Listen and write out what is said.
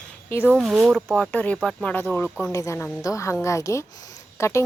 ಇದು 3 ಪಾಟು ರೀಪಾಟ್ ಮಾಡೋದು ಉಳ್ಕೊಂಡಿದೆ ನಮ್ಮದು. ಹಾಗಾಗಿ ಕಟಿಂಗ್.